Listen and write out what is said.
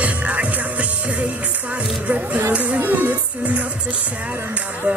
I got the shakes, body rippling, it's enough to shatter my bones.